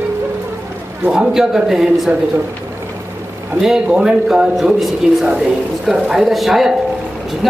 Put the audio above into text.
तो हम क्या करते हैं, मिसाल के तौर पर हमें गवर्नमेंट का जो भी स्कीम्स आते हैं उसका फ़ायदा शायद जितना।